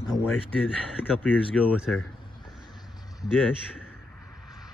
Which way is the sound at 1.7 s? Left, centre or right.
Centre.